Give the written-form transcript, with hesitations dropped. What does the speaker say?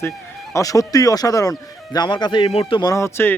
আর সত্যিই অসাধারণ যে আমার কাছে এই মুহূর্তে মনে হচ্ছে।